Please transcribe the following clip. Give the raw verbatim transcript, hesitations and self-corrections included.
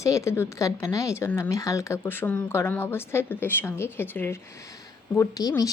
এতে দুধ কাটবে না, এই জন্য আমি হালকা কুসুম গরম অবস্থায় দুধের সঙ্গে খেজুরের গুড়টি মিশিয়ে।